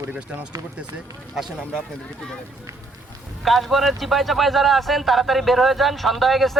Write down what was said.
পরিবেশটা নষ্ট করতেছে। আসেন আমরা আপনাদেরকে একটু দেখাচ্ছি। কাশবনের চিপায় চাপায় যারা আছেন তাড়াতাড়ি বের হয়ে যান, সন্ধ্যা হয়ে গেছে।